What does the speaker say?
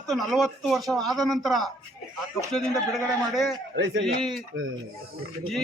40 ವರ್ಷ ಆದ ನಂತರ ಆ ಕಬ್ಜದಿಂದ ಬಿಡುಗಡೆ ಮಾಡಿ ಈ.